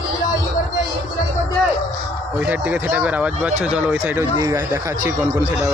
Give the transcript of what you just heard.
ওই সাইড থেকে সেট আপের আওয়াজ পাচ্ছ, চলো ওই সাইডেও দিয়ে দেখাচ্ছি কোন কোন সেট।